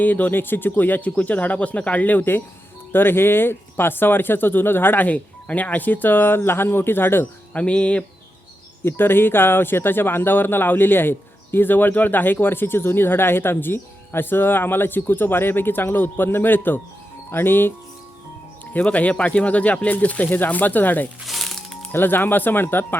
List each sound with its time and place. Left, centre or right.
0.0 s speech: left
2.9 s speech: left
7.5 s speech: left
8.8 s speech: left
18.6 s speech: left
21.2 s music: centre
21.9 s speech: left